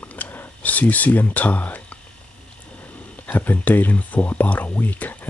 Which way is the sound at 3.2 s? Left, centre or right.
Left.